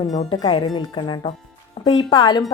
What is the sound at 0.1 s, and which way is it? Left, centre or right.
Speech, left.